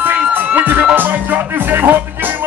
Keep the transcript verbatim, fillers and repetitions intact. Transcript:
When you hear my mic drop, this game hard to get in.